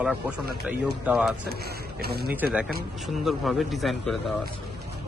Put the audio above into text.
গলার পোর্শন একটা ইয়োক দেওয়া আছে এবং নিচে দেখেন সুন্দরভাবে ডিজাইন করে দেওয়া আছে।